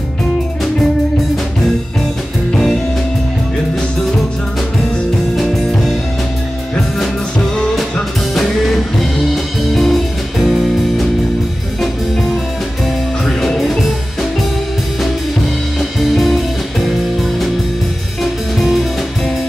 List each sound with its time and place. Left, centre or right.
5.3 s music: centre
8.4 s music: centre
12.8 s music: centre
16.0 s music: centre